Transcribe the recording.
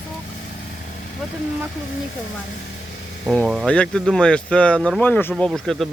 Сок. Вот і нема клубники в мене. О, а як ти думаєш, це нормально, що бабушка тебе